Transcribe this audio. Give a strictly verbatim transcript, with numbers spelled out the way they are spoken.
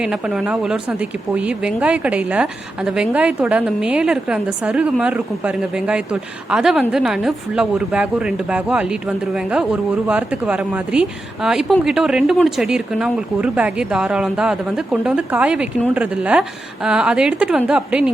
என்ன பண்ணுவேன்னா, உழவர் சந்தைக்கு போய் வெங்காய கடையில் அந்த வெங்காயத்தோட அந்த மேலே இருக்கிற அந்த சருகு மாதிரி இருக்கும் பாருங்கள் வெங்காயத்தோல், அதை வந்து நான் ஃபுல்லாக ஒரு பேக்கோ ரெண்டு பேக்கோ அள்ளிட்டு வந்துடுவேங்க. ஒரு ஒரு வாரத்துக்கு வர மாதிரி. இப்போ உங்ககிட்ட ஒரு ரெண்டு மூணு செடி இருக்குன்னா உங்களுக்கு ஒரு பேக்கே தாராளம் தான். அதை வந்து கொண்டு வந்து காய வைக்கணுன்றது இல்லை. அதை எடுத்துகிட்டு வந்து அப்படியே நீங்கள்.